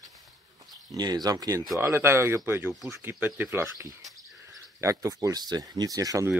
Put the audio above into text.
Niy, zamkniynto, ale tak jak jŏ powiedzioł, puszki, pety, flaszki. Jak to w Polsce, nic niy szanujōm.